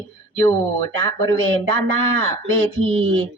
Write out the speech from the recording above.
อยู่ณบริเวณด้านหน้าเวที